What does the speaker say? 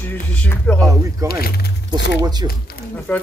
J'ai eu peur. Ah oui, quand même. Attention aux voitures.